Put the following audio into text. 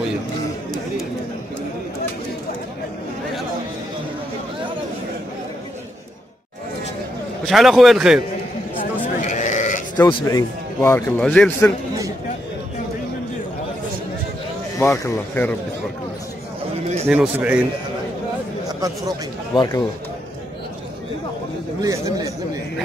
شحال أخويا الخير؟ 76. تبارك الله. جاي السن. تبارك الله، خير ربي تبارك الله. 72. حبات فروقي. تبارك الله. مليح مليح مليح.